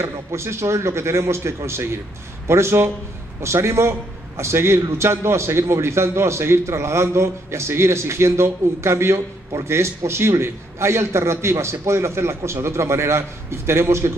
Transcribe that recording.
Pues eso es lo que tenemos que conseguir. Por eso os animo a seguir luchando, a seguir movilizando, a seguir trasladando y a seguir exigiendo un cambio, porque es posible, hay alternativas, se pueden hacer las cosas de otra manera y tenemos que